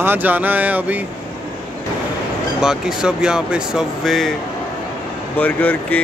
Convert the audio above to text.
कहाँ जाना है अभी, बाकी सब यहाँ पे सबवे, बर्गर।